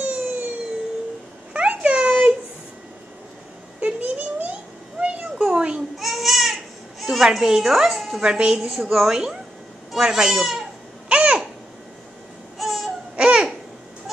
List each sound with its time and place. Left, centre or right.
0.0 s a sound: right
1.5 s a sound: right
3.8 s a sound: right
5.9 s babbling: centre
7.0 s speech: centre
8.2 s a woman's voice: centre
8.5 s a woman's voice: centre
11.1 s babbling: right
12.5 s baby cry: centre
13.1 s babbling: centre